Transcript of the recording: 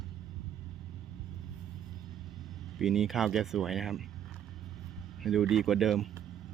ปีนี้ข้าวแกสวยนะครับ ดูดีกว่าเดิม